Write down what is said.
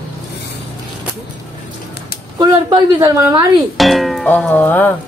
Keluar pagi bisa malam hari. Oh.